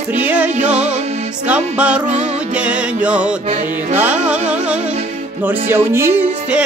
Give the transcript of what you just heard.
Prie jo skamba rudenio daina, nors jaunystė.